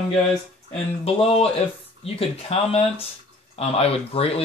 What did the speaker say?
Guys. And below, if you could comment, I would greatly